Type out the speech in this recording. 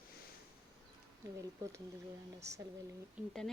వెళ్ళిపోతుంది చూడండి, అస్సలు వెళ్ళి ఇంటనే.